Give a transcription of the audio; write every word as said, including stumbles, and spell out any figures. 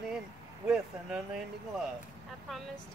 With an unending love. I promise.